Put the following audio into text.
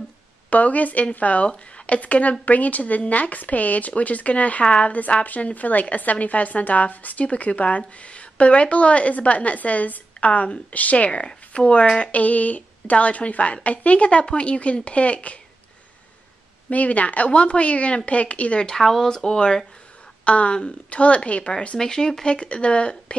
Bogus info. It's going to bring you to the next page, which is going to have this option for like a 75-cent off Stupid coupon. But right below it is a button that says share for $1.25. I think at that point you can pick, maybe not. At one point you're going to pick either towels or toilet paper. So make sure you pick the